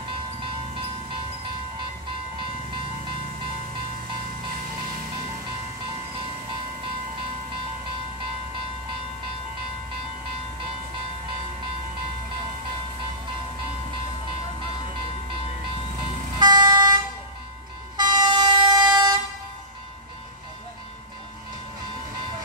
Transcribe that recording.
(no speech)